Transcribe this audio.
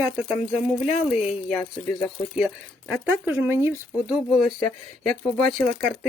Там замовляли, і я собі захотіла. А також мені сподобалося, як побачила картину.